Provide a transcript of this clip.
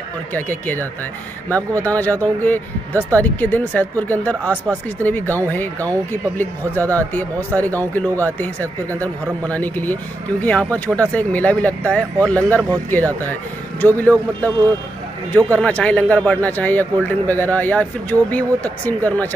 और क्या क्या किया जाता है। मैं आपको बताना चाहता हूँ कि 10 तारीख के दिन सैदपुर के अंदर आसपास के जितने भी गांव हैं, गाँव की पब्लिक बहुत ज़्यादा आती है। बहुत सारे गांव के लोग आते हैं सैदपुर के अंदर मुहर्रम मनाने के लिए, क्योंकि यहाँ पर छोटा सा एक मेला भी लगता है और लंगर बहुत किया जाता है। जो भी लोग मतलब जो करना चाहें, लंगर बांटना चाहें या कोल्ड ड्रिंक वगैरह या फिर जो भी वो तकसीम करना चाहें।